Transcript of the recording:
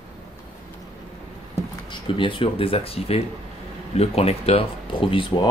Je peux bien sûr désactiver le connecteur provisoire.